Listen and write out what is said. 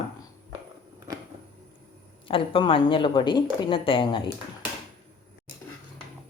അല്പം മഞ്ഞൾ പൊടി, പിന്നെ തേങ്ങായി.